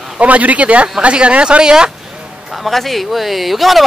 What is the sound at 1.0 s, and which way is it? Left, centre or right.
Speech, right.